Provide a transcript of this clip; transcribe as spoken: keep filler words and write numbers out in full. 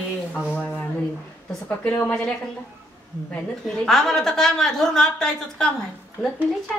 अगो bye bye, म्हणे तसं का केलं माझ्या लेकराला? बाय, नथनी लई आम्हाला तर काय माहित, धरून आपटायचंच काम आहे. नथनी लई छान.